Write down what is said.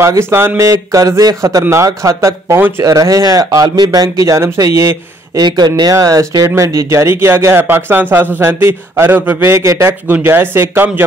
पाकिस्तान में कर्जे ख़तरनाक हद तक पहुंच रहे हैं। आलमी बैंक की जानिब से ये एक नया स्टेटमेंट जारी किया गया है। पाकिस्तान 737 अरब रुपए के टैक्स गुंजाइश से कम।